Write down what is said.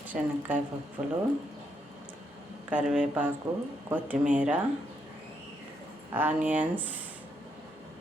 శనక్కాయ పప్పులు, కరివేపాకు, కొత్తిమీర, ఆనియన్స్.